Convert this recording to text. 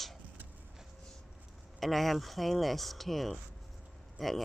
And I have playlists too that